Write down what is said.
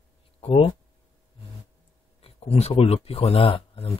있고 공속을 높이거나 하는.